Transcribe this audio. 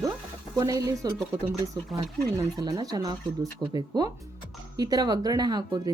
ಕೊನೆಯಲ್ಲಿ ಸ್ವಲ್ಪ ಕೊತ್ತಂಬರಿ ಸೊಪ್ಪು ಹಾಕಿ ಇನ್ನೊಂದು ಸಲನ ಚೆನ್ನಾಗಿ ಕುದಿಸ್ಕೋಬೇಕು. ಈ ಥರ ಒಗ್ಗರಣೆ ಹಾಕೋದ್ರಿಂದ.